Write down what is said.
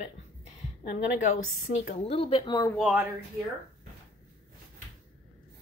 I'm going to go sneak a little bit more water here.